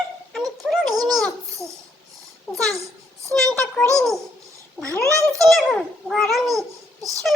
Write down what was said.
আমি পুরো ঘেমে যাচ্ছি। যাই, স্নানটা করে নি। ভালো লাগছে না গো, গরমে ভীষণ।